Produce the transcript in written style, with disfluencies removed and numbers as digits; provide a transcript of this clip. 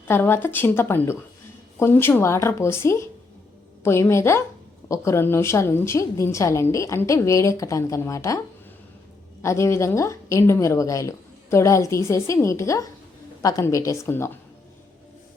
తర్వాత చింతపండు కొంచెం వాటర్ పోసి పొయ్యి మీద ఒక 2 నిమిషాలు ఉంచి దించాలండి, అంటే వేడెక్కటానికి అనమాట. అదేవిధంగా ఎండు మిరపకాయలు తొడాలు తీసేసి నీట్గా పక్కన పెట్టేసుకుందాం.